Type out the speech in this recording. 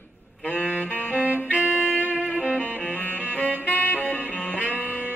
(no speech)